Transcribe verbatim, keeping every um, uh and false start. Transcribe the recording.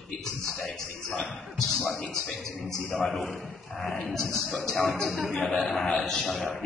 Bits and States. It's like just like X Factor, N Z Idol, uh, N Z's Got Talent, and every other uh, show out.